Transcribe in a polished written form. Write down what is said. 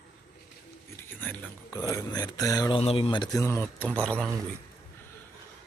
ഇരിക്കുന്ന എല്ലാം കൊക്ക്. നേരത്തെ ഞാൻ ഇവിടെ വന്നപ്പോൾ ഈ മരത്തിൽ നിന്ന് മൊത്തം പറന്നങ്ങ് പോയി.